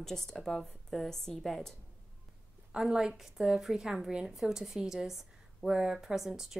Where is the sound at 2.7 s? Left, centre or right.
Centre.